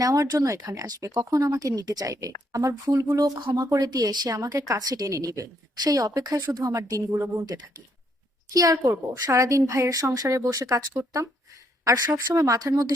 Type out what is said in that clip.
নেওয়ার জন্য এখানে আসবে, কখন আমাকে নিতে চাইবে, আমার ভুলগুলো ক্ষমা করে দিয়ে সে আমাকে কাছে টেনে নিবে, সেই অপেক্ষায় শুধু আমার দিনগুলো গুনতে থাকি। কি আর করব, সারাদিন ভাইয়ের সংসারে বসে কাজ করতাম, আর সবসময় মাথার মধ্যে।